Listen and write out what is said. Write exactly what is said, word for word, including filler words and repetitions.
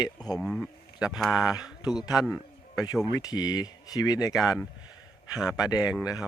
ผมจะพาทุกท่านไปชมวิถีชีวิตในการ หาปลาแดงนะครับ